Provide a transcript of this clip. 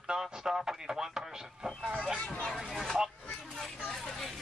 Non-stop, we need one person.